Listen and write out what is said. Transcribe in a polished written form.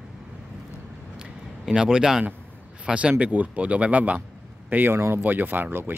Il napoletano fa sempre colpo dove va va, e io non voglio farlo questo.